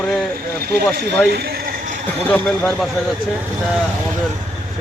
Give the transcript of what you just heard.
প্রবাসী ভাই মোজাম্মেল ভাইয়ের বাসায় যাচ্ছে। এটা আমাদের।